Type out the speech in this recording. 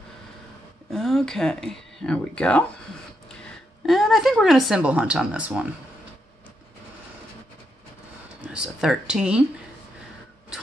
Okay, there we go. And I think we're going to symbol hunt on this one. There's a 13,